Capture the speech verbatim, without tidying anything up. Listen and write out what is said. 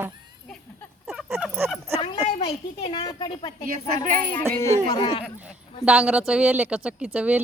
चांगलं आहे बाई, तिथे ना कढीपत्त्याचे झाड. डांगराचं वेल आहे का चक्कीचं वेल?